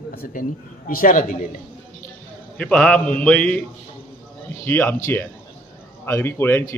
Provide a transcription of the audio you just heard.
असं त्यांनी इशारा दिलेला आहे. हे पहा, मुंबई ही आमची आहे, आगरी कोळ्यांची.